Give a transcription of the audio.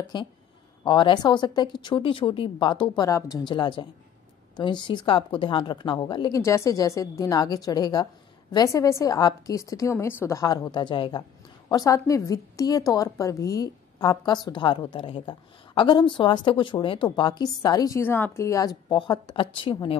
रखें और ऐसा हो सकता है कि छोटी छोटी बातों पर आप झुंझला जाएं, तो इस चीज़ का आपको ध्यान रखना होगा। लेकिन जैसे जैसे दिन आगे चढ़ेगा वैसे वैसे आपकी स्थितियों में सुधार होता जाएगा और साथ में वित्तीय तौर पर भी आपका सुधार होता रहेगा। अगर हम स्वास्थ्य को छोड़ें तो बाकी सारी चीज़ें आपके लिए आज बहुत अच्छी होने।